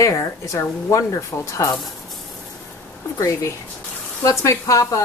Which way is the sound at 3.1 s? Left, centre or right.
Left.